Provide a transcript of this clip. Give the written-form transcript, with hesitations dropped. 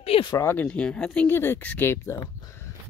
Be a frog in here. I think it escaped though.